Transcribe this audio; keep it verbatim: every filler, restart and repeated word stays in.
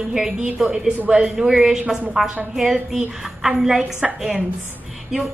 Hair dito. It is well-nourished, mas mukha siyang healthy, unlike sa ends. Yung